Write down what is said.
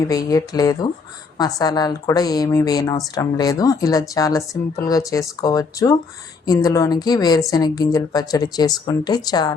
వేయట్లేదు, మసాలాలు కూడా ఏమీ వేయనవసరం లేదు. ఇలా చాలా సింపుల్గా చేసుకోవచ్చు. ఇందులోనికి వేరుశెనగ గింజలు పచ్చడి చేసుకుంటే చాలా.